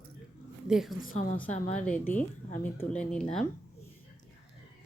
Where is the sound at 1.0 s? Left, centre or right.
Left.